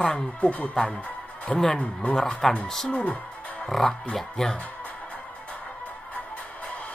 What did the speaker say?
Puputan dengan mengerahkan seluruh rakyatnya.